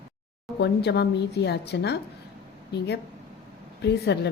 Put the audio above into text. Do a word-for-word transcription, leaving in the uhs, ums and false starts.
கொஞ்சமாக மீதி ஆச்சுன்னா நீங்கள் ஃப்ரீசரில்.